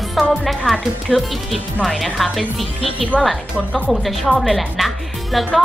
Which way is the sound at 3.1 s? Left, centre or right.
Left.